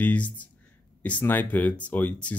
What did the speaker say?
Released a snippet or a